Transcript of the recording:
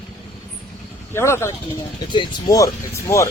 எவ்வளவு கலெக்ட் பண்ணீங்க? It's more.